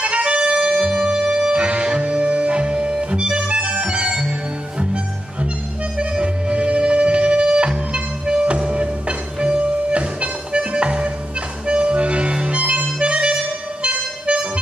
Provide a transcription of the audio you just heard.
(no speech)